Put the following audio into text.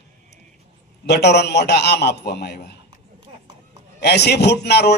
ગટરોના મોઢા આમ આપવામાં આવ્યા. 80 ફૂટના રોડ.